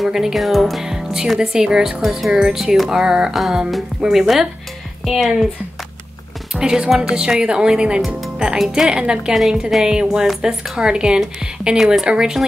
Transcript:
We're gonna go to the Savers closer to our where we live, and I just wanted to show you the only thing that I did end up getting today was this cardigan, and it was originally